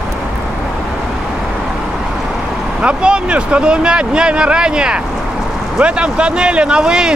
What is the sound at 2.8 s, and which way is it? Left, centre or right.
Speech, centre.